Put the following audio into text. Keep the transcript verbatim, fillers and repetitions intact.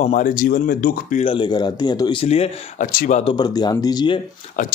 हमारे जीवन में दुख पीड़ा लेकर आती हैं। तो इसलिए अच्छी बातों पर ध्यान दीजिए।